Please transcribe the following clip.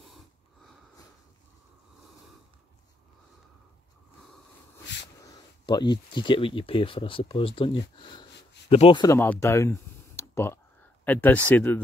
But you get what you pay for, I suppose, don't you? The both of them are down, but it does say that